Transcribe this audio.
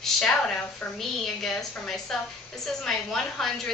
Shout out for me, I guess, for myself. This is my 100th.